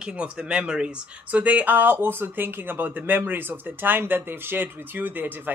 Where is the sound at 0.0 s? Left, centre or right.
Centre.